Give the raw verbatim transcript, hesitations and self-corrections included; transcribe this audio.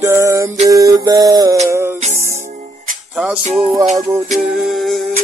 Dem dey vex, na so I go dey.